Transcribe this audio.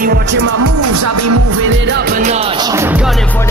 Watching my moves, I be moving it up a notch. Gunning for